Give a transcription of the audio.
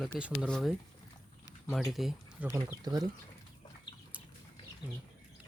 সুন্দরভাবে মাটিতে রোপণ করতে পারি।